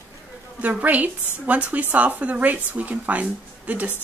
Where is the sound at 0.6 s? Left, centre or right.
Right.